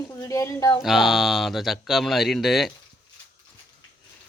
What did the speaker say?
പീടികയിലുണ്ടാവും. ആ, അതാ ചക്ക നമ്മൾ അരിയുണ്ട്.